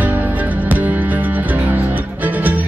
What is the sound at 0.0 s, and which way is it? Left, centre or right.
Music, right.